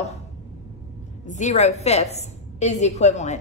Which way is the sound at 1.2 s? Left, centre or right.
Left.